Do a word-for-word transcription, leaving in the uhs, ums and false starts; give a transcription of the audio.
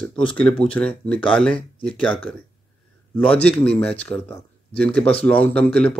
तो उसके लिए पूछ रहे हैं निकालें या क्या करें। लॉजिक नहीं मैच करता। जिनके पास लॉन्ग टर्म के लिए।